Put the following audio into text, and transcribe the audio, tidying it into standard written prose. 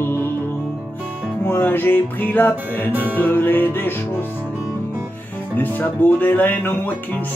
Moi j'ai pris la peine de les déchausser, les sabots d'Hélène, moi qui ne